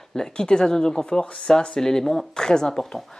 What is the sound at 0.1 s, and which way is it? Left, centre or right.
Speech, centre.